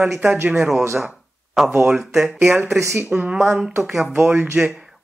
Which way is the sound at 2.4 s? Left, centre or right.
Right.